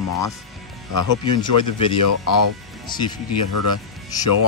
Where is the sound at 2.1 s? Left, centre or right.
Left.